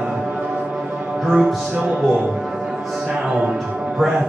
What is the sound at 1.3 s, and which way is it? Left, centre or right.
Speech, centre.